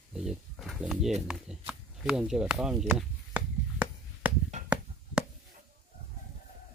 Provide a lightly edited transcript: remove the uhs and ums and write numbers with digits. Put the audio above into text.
Để giờ lần dê này thì cái con chưa cả to chứ.